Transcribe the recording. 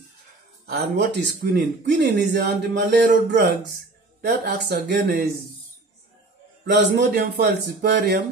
And what is quinine? Quinine is an antimalarial drug that acts against Plasmodium falciparum.